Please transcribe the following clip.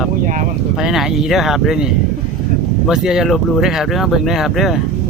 พญานาคอีเด้อครับเด้อนี่ บ่เชื่ออย่าลบหลู่เด้อครับเด้อ มาเบิ่งเด้อครับเด้อ